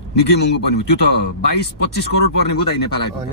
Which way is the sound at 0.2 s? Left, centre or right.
Left.